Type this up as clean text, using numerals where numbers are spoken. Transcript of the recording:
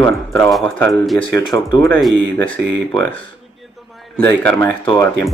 Bueno, trabajo hasta el 18 de octubre y decidí pues dedicarme a esto a tiempo.